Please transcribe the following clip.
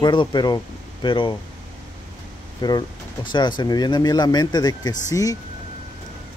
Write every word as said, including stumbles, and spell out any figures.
Acuerdo, pero, pero, pero, o sea, se me viene a mí a la mente de que sí.